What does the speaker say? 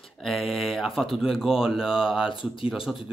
Ha fatto due gol al suo tiro sotto i